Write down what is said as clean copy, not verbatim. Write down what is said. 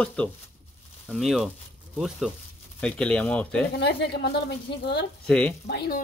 Justo, amigo, justo. El que le llamó a usted. ¿Que no es el que mandó los $25? Sí. Vaya, no.